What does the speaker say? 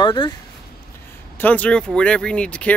Charger. Tons of room for whatever you need to carry.